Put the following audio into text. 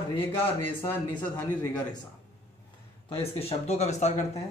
रेगा रेसा नीसा धानी रेगा रेसा। तो इसके शब्दों का विस्तार करते हैं।